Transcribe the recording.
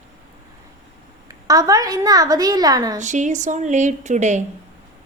അവൾ ഇന്ന് അവധിയിലാണ്. She is on leave today.